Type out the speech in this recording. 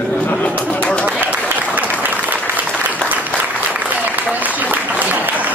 Is that a question?